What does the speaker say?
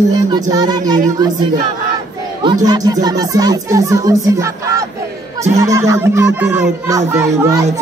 Waingotaura neni usinga undiratidza masides ese usinga tanga kakunyepera kuti love hairwadzi.